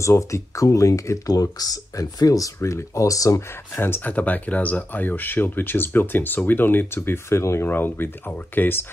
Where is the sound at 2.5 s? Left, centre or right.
Left.